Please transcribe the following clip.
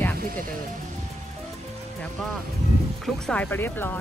ยายามที่จะเดิน แล้วก็ คลุกทรายไปเรียบร้อย